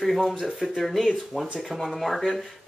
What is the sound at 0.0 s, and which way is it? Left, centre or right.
Speech, centre.